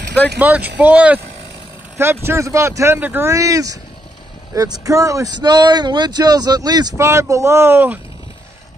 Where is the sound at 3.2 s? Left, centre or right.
Right.